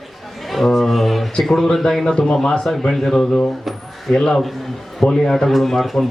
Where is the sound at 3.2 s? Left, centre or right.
Left.